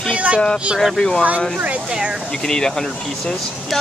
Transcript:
Pizza for everyone. 100 there. You can eat 100 pieces.